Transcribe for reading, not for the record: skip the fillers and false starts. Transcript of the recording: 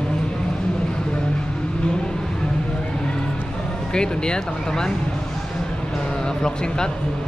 Oke, itu dia teman-teman, vlog singkat.